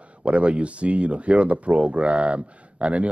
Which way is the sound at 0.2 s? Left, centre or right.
Right.